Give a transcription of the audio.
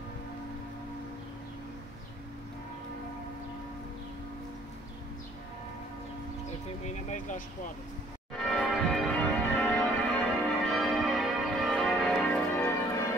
Ștefii, mâine mergi la școală.